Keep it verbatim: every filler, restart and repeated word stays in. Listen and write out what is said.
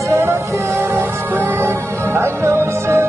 And I can't explain. I know.